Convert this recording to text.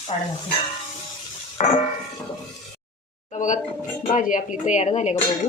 आता बघा, भाजी आपली तयार झाली का बघू.